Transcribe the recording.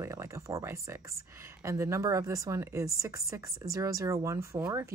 Like a 4x6. And the number of this one is 660014. If